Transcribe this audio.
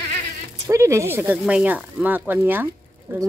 Pwede na siya sa gagmay nga makuan niya.